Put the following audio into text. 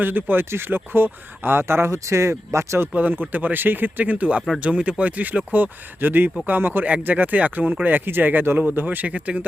যদি 35 লক্ষ তারা হচ্ছে বাচ্চা উৎপাদন করতে পারে, সেই ক্ষেত্রে কিন্তু আপনার জমিতে 35 লক্ষ যদি পোকামাকড় এক জায়গাতেই আক্রমণ করে একই জায়গায় দলবদ্ধ হবে, সেক্ষেত্রে কিন্তু